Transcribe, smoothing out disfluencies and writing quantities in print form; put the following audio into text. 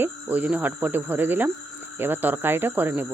ওই জন্য হটপটে ভরে দিলাম। এবার তরকারিটা করে নেব।